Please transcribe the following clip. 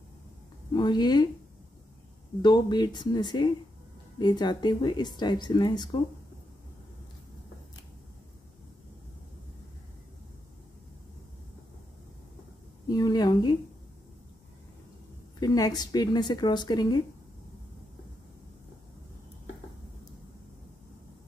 और ये दो बीड्स में से ले जाते हुए इस टाइप से मैं इसको यूं ले आऊंगी। फिर नेक्स्ट बीड में से क्रॉस करेंगे।